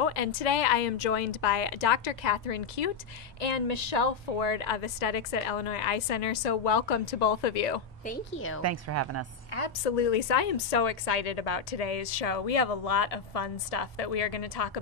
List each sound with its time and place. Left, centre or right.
0.0 s a woman's voice: left
8.0 s a woman's voice: centre
8.6 s a woman's voice: right
9.5 s a woman's voice: left
9.8 s a woman's voice: left